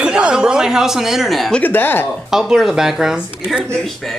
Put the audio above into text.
Dude, I don't want my house on the internet. Look at that. Oh. I'll blur the background. You're a douchebag.